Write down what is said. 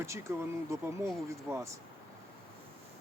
Очікувану допомогу від вас.